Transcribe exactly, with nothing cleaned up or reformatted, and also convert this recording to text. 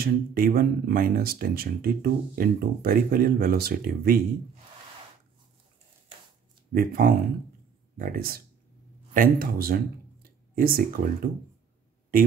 T one minus tension T two into peripheral velocity V, we found that is ten thousand is equal to T.